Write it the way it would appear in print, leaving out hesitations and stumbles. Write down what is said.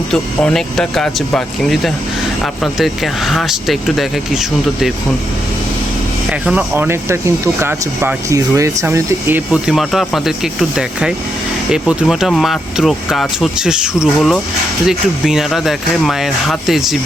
কিন্তু অনেকটা কাজ বাকি। আমি যদি আপনাদেরকে হাঁসটা একটু দেখাই, কি সুন্দর দেখুন, এখনও অনেকটা কিন্তু কাজ বাকি রয়েছে। আমি যদি এই প্রতিমাটা আপনাদেরকে একটু দেখাই, এই প্রতিমাটা মাত্র কাজ হচ্ছে শুরু হলো। যদি একটু বীণাটা দেখাই, মায়ের হাতে যে